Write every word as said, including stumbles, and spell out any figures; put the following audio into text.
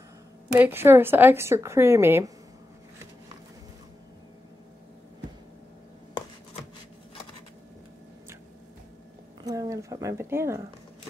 Make sure it's extra creamy. Now I'm gonna put my banana.